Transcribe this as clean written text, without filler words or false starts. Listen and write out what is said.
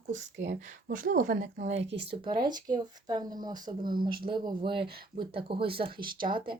Куски. Можливо, виникнули якісь суперечки з певними особами, можливо, ви будете когось захищати.